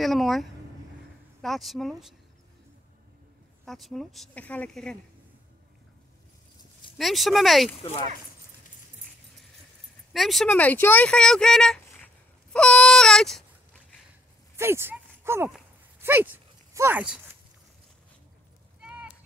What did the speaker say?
Film hoor. Laat ze maar los. Laat ze maar los en ga lekker rennen. Neem ze maar mee. Te laat. Neem ze maar mee. Joy, ga je ook rennen? Vooruit. Veet, kom op. Veet, vooruit.